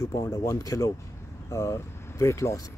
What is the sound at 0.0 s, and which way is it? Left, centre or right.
Speech, left.